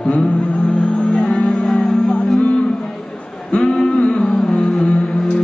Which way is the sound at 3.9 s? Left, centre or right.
Left.